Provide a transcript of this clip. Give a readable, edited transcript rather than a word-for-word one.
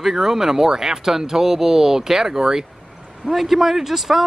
Living room in a more half-ton towable category, I think you might have just found